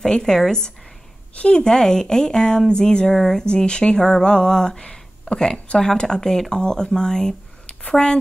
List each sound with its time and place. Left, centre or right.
0.0 s speech: centre
1.3 s a woman's voice: left
1.6 s speech: centre
3.2 s speech: centre
3.4 s speech: left